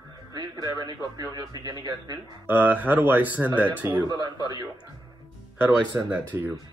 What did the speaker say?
Please grab any copy of your PG&E gas bill. How do I send that to you? Hold the line for you. How do I send that to you?